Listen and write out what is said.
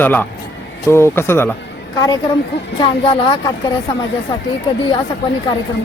झाला तो कसा झाला? कार्यक्रम खूप छान झाला कातकऱ्या समाजासाठी. कधी असा कोणी कार्यक्रम.